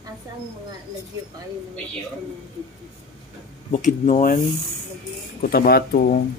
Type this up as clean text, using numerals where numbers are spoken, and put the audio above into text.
Asa ang mga lagyo kaayo ng mga customer dito? Bukidnon, Cotabato.